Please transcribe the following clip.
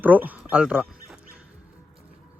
Pro Ultra.